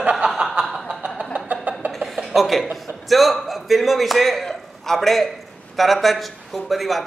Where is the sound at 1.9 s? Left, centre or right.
Centre.